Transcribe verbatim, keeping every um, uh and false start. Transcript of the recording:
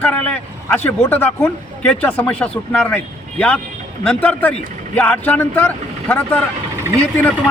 कार्यालय असे बोटं दाखवून केजच्या समस्या सुटणार नाहीत. या नंतर तरी, या आठच्यानंतर खरं तर नियतीनं तुम्हाला.